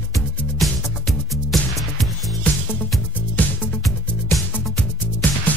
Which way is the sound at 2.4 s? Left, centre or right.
Left.